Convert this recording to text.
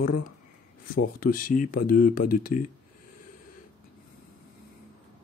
Forte aussi, pas de T.